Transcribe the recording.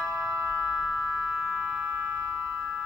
(no speech)